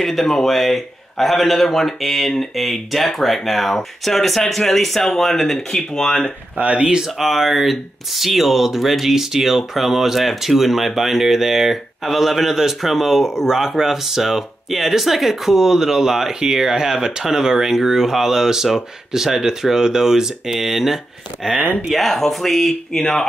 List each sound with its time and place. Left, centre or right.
0.0 s a man's voice: centre
6.6 s speech: right
7.2 s speech: centre
21.9 s speech: centre